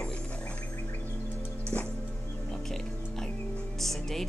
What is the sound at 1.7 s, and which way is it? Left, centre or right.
Music, left.